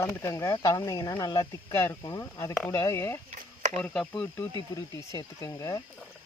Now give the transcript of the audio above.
கலந்துக்கோங்க. கலந்திங்கன்னா நல்லா திக்காக இருக்கும். அது கூட ஒரு கப்பு டூட்டி புரூட்டி சேர்த்துக்கோங்க.